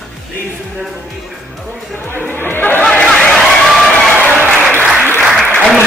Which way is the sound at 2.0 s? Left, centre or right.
Left.